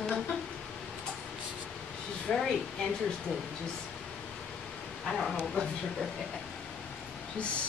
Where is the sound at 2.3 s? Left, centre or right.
Centre.